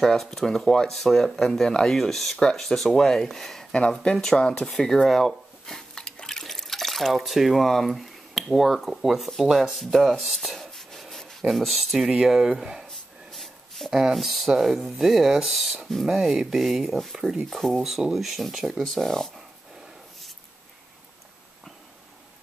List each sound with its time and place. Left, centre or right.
0.0 s speech: centre
2.0 s speech: centre
12.8 s a sound: centre
14.1 s speech: centre
16.2 s speech: centre